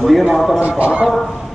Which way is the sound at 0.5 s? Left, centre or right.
Right.